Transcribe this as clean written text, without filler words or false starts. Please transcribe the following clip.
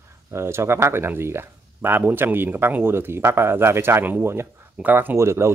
cho các bác để làm gì cả. 300-400 nghìn các bác mua được thì bác ra ve chai mà mua nhé. Các bác mua được đâu.